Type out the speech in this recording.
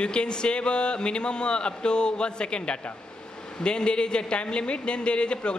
You can save a minimum up to 1 second data. Then there is a time limit, then there is a program.